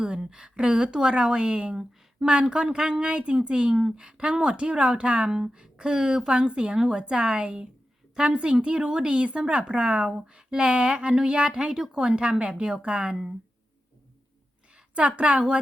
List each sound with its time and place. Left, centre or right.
0.0 s a woman's voice: right
1.7 s a sound: centre
2.3 s a woman's voice: right
5.3 s a woman's voice: centre
14.7 s a woman's voice: right